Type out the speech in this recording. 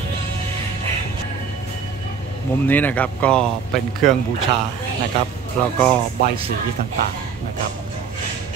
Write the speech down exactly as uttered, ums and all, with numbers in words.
มุมนี้นะครับก็เป็นเครื่องบูชานะครับแล้วก็ใบสีต่างๆนะครับ